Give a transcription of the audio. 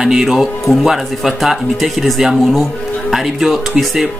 Ku ndwara zifata imitekerereze ya muntu, aribyo twise.